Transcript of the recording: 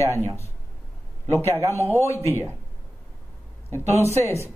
Años. Lo que hagamos hoy día. Entonces,